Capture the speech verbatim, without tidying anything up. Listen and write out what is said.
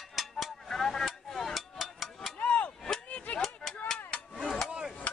No, we need to keep trying.